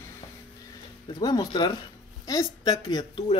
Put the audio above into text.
Les voy a mostrar esta criatura.